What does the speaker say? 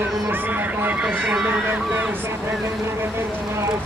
Maintenant, attention, Logan Paul, sans problème, Logan Paul qui va.